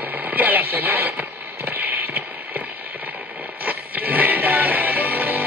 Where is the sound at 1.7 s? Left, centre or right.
Right.